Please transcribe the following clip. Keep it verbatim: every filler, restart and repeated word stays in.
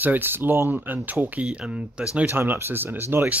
So it's long and talky and there's no time lapses and it's not exciting.